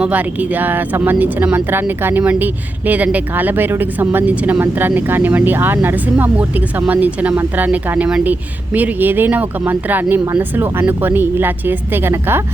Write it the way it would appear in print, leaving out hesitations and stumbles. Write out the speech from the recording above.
అమ్మవారికి సంబంధించిన మంత్రాన్ని కానివ్వండి, లేదంటే కాలభైరవుడికి సంబంధించిన మంత్రాన్ని కానివ్వండి, ఆ నరసింహమూర్తికి సంబంధించిన మంత్రాన్ని కానివ్వండి, మీరు ఏదైనా ఒక మంత్రాన్ని మనసులో అనుకొని ఇలా చేస్తే గనక.